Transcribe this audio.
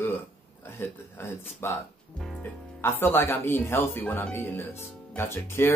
Ugh, I hit the spot. I feel like I'm eating healthy when I'm eating this. Got your carrots.